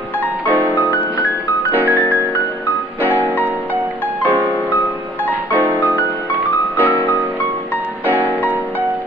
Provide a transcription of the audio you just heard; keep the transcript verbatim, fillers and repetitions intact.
(no speech)